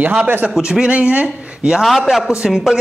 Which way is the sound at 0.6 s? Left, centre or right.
Centre.